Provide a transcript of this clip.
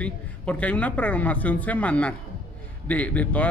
¿Sí? Porque hay una programación semanal de todas.